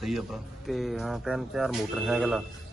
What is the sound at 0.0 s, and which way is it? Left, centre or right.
A man's voice, centre.